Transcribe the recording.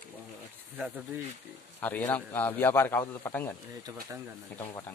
සතුටුයි. හරි, එහෙනම් ව්‍යාපාරේ කවදද පටන් ගන්නේ? හෙට පටන් ගන්නවා. හෙටම පටන්.